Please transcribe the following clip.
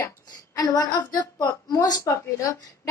and one of the most popular